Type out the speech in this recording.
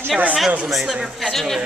Never had goose liver pate.